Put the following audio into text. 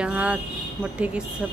यहाँ मट्ठे की सब।